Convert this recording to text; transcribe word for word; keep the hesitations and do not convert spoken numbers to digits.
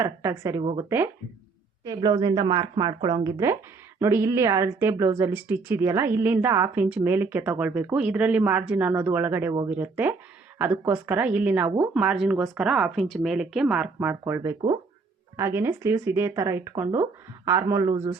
ಕರೆಕ್ಟಾಗಿ ಸರಿ ಹೋಗುತ್ತೆ. ಅಳತೆ ಬ್ಲೌಸಿಂದ ಮಾರ್ಕ್ ಮಾಡ್ಕೊಳ್ಳೋಂಗಿದ್ರೆ ನೋಡಿ, ಇಲ್ಲಿ ಅಳತೆ ಬ್ಲೌಸಲ್ಲಿ ಸ್ಟಿಚ್ ಇದೆಯಲ್ಲ, ಇಲ್ಲಿಂದ ಹಾಫ್ ಇಂಚ್ ಮೇಲಕ್ಕೆ ತಗೊಳ್ಬೇಕು. ಇದರಲ್ಲಿ ಮಾರ್ಜಿನ್ ಅನ್ನೋದು ಒಳಗಡೆ ಹೋಗಿರುತ್ತೆ, ಅದಕ್ಕೋಸ್ಕರ ಇಲ್ಲಿ ನಾವು ಮಾರ್ಜಿನ್ಗೋಸ್ಕರ ಹಾಫ್ ಇಂಚ್ ಮೇಲಕ್ಕೆ ಮಾರ್ಕ್ ಮಾಡ್ಕೊಳ್ಬೇಕು. ಹಾಗೆಯೇ ಸ್ಲೀವ್ಸ್ ಇದೇ ಥರ ಇಟ್ಕೊಂಡು ಆರ್ಮೋಲ್ ಲೂಸು.